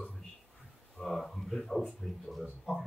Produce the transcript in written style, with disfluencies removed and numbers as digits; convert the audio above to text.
Nicht komplett aufbringt oder so. Okay.